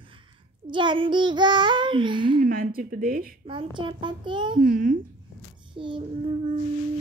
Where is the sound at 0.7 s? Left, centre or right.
Centre.